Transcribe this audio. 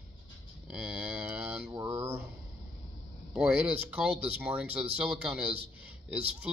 And we're, boy, it is cold this morning, so the silicone is